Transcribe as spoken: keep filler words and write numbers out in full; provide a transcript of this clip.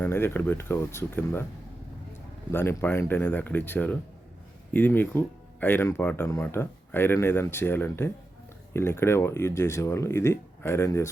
అనేది ఇక్కడ పెట్టుకోవచ్చు కింద. దాని పాయింట్ అనేది అక్కడ ఇచ్చారు. ఇది మీకు ఐరన్ పార్ట్ అనమాట. ఐరన్ ఏదైనా చేయాలంటే వీళ్ళు ఇక్కడే యూజ్ చేసేవాళ్ళు. ఇది ఐరన్ చేసుకో.